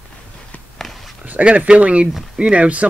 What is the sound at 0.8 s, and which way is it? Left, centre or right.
Whispering, centre.